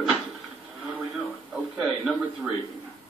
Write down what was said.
What are we doing? Okay, number 3.